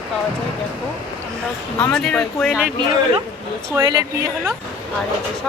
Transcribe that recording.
পাওয়া যায় দেখো। আমাদের ওই কোয়েলের বিয়ে হলো, কোয়েলের বিয়ে হলো। আর এই যে।